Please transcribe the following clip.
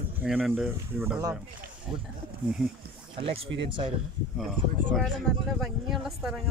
എങ്ങനെയുണ്ട് ഇവിടെ? നല്ല എക്സ്പീരിയൻസ് ആയിരുന്നു. ഒരുപാട് നല്ല ഭംഗിയുള്ള സ്ഥലങ്ങൾ.